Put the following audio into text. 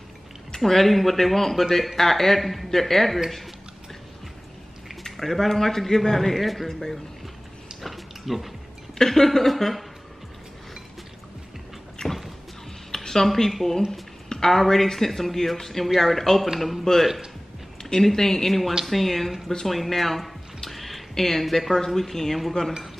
Well, not even what they want, but they our ad, their address. Everybody don't like to give out their address, baby. No. Some people already sent some gifts and we already opened them, but anything anyone sends between now and that first weekend, we're gonna